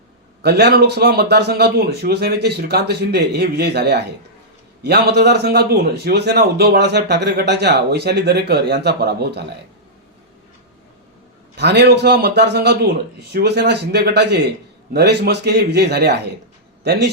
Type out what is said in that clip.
कल्याण लोकसभा मतदारसंघातून शिवसेनेचे श्रीकांत शिंदे हे विजयी झाले आहेत. या मतदारसंघातून शिवसेना उद्धव बाळासाहेब ठाकरे गटाच्या वैशाली दरेकर यांचा पराभव झाला आहे. ठाणे लोकसभा मतदारसंघातून शिवसेना शिंदे गटाचे नरेश म्हस्के हे विजयी झाले आहेत. त्यांनी